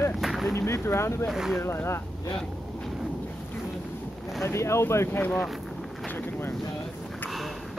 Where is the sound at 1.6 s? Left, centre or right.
Left.